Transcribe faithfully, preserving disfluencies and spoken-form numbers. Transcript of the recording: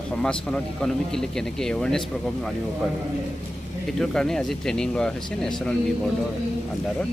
সমাজখনত ইকনমিকেলি কেনেকৈ awareness programme আনিব পাৰোঁ, সেইটোৰ কাৰণে আজি ট্ৰেইনিং লোৱা হৈছে নেশ্যনেল বি বৰ্ডৰ আণ্ডাৰত।